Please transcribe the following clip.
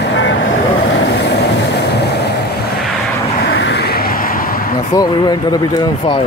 And I thought we weren't going to be doing fire.